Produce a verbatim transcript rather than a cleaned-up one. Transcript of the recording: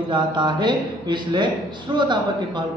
जाता है, इसलिए श्रोतापत्ति फल।